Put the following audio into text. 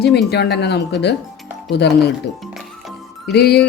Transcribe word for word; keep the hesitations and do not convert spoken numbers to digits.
അഞ്ച് മിനിറ്റ് കൊണ്ട് തന്നെ നമുക്കിത് കുതിർന്ന് കിട്ടും. ഇത് ഈ.